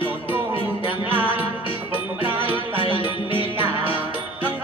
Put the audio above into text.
កូនគង់ទាំងឡាយ ឪពុកម្ដាយតែងមេត្តា។